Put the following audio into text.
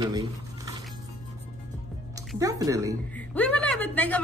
Definitely. We really have to think about.